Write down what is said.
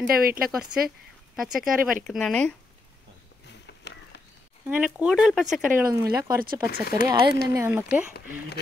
എന്റെ വീട്ടിലെ കുറച്ച് പച്ചക്കറി പറിക്കുന്നതാണ്. അങ്ങനെ കൂടുതൽ പച്ചക്കറികളൊന്നുമില്ല, കുറച്ച് പച്ചക്കറി. ആദ്യം തന്നെ നമുക്ക്.